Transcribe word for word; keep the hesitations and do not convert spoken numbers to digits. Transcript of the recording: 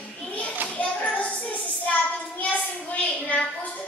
Είναι, έχω να δώσω στην Λυσιστράτη μια συμβουλή, να ακούσετε.